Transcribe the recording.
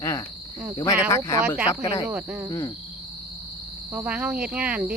หรือไม่ก็ทักหาเบิกทรัพย์ก็ได้ โลดเออ เพราะว่าเฮาเฮ็ดงานเด้